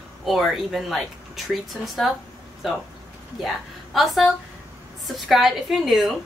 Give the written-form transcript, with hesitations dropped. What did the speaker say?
or even like treats and stuff. So yeah. Also, subscribe if you're new.